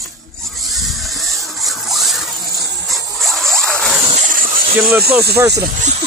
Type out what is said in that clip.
Get a little closer, personal.